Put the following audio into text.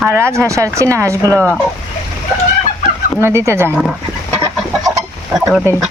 আর রাজহাঁস আর চীনা হাঁসগুলো নদীতে যায় না, তো ওদের।